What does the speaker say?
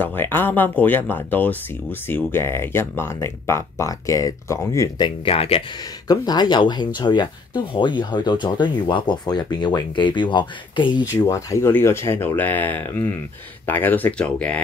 就係啱啱過1萬多少少嘅10,800嘅港元定價嘅。咁大家有興趣啊，都可以去到佐敦裕華國貨入邊嘅榮記錶行，記住話睇過呢個 channel 咧，大家都識做嘅。